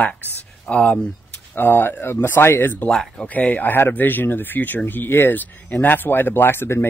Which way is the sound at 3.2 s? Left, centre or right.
Left.